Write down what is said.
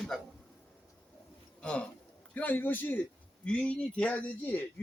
된다고. 그냥 이것이 유인이 돼야 되지.